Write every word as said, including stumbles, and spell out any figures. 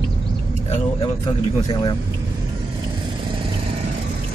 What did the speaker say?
Alo, em phân cái bí của xe không em?